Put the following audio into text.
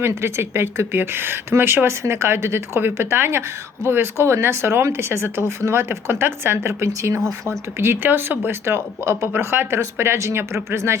35 копійок. Тому, якщо у вас виникають додаткові питання, обов'язково не соромтеся зателефонувати в контакт-центр пенсійного фонду, підійти особисто, попрохати розпорядження про призначення.